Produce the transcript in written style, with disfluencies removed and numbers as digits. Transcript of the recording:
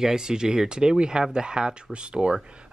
Guys, CJ here. Today we have the Hatch Restore.